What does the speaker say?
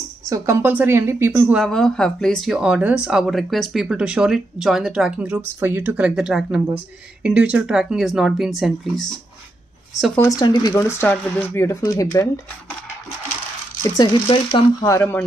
So compulsory అండి, people who have placed your orders, I would request people to surely join the tracking groups for you to collect the track numbers. Individual tracking is not been sent, please. So first అండి, we going to start with this beautiful hip belt. It's a hip belt cum haram.